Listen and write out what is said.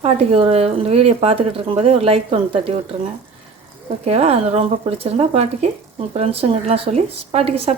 பாட்டிக்கு ஒரு இந்த வீடியோ பார்த்துக்கிட்டு இருக்கும்போதே ஒரு லைக் ஒன்று தட்டி விட்ருங்க. ஓகேவா? அது ரொம்ப பிடிச்சிருந்தா பாட்டிக்கு உங்கள் ஃப்ரெண்ட்ஸுங்கிட்டலாம் சொல்லி பாட்டிக்கு.